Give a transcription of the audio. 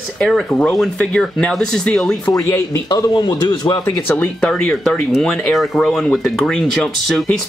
Erick Rowan figure. Now, this is the Elite 48. The other one will do as well. I think it's Elite 30 or 31 Erick Rowan with the green jumpsuit. He's